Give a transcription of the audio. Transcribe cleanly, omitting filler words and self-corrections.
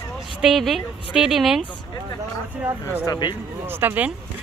Steady? Steady means? Stabil. Stabil?